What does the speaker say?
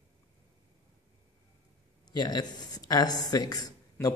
Yeah, it's S6. No.